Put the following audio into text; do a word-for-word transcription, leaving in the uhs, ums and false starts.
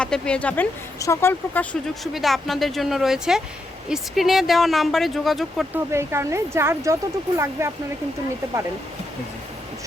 হাতে পেয়ে যাবেন। সকল প্রকার সুযোগ সুবিধা আপনাদের জন্য রয়েছে। স্ক্রিনে দেওয়া নাম্বারে যোগাযোগ করতে হবে এই কারণে, যার যতটুকু লাগবে আপনারা কিন্তু নিতে পারেন।